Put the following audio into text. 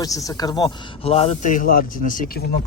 Хочеться це кермо гладити і гладити, наскільки воно.